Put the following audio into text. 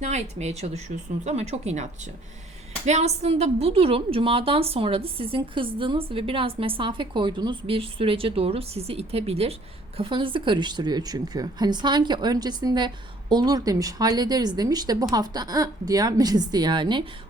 Etmeye çalışıyorsunuz ama çok inatçı. Ve aslında bu durum Cuma'dan sonra da sizin kızdığınız ve biraz mesafe koyduğunuz bir sürece doğru sizi itebilir. Kafanızı karıştırıyor çünkü. Hani sanki öncesinde olur demiş, hallederiz demiş de bu hafta diyen birisi yani.